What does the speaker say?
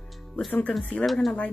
With some concealer, we're gonna lighten